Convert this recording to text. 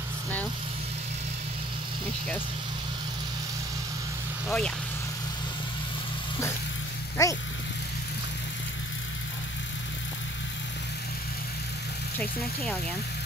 No. There she goes. Oh, yeah. Right. Chasing her tail again.